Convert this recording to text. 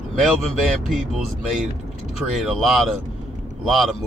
Melvin Van Peebles created a lot of